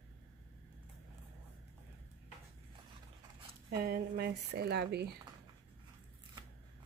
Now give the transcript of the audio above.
And my CeraVe.